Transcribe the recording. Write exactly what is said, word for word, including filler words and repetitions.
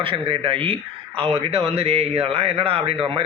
Create ஆகி அவங்கக்கிட்ட வந்து டே இதெல்லாம் என்னடா அப்படின்ற மாதிரி.